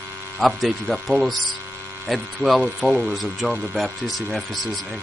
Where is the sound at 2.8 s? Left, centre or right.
Left.